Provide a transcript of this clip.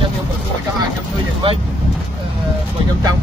ខ្ញុំក៏សួរចង់ឲ្យខ្ញុំធ្វើយ៉ាងម៉េច បើខ្ញុំចង់។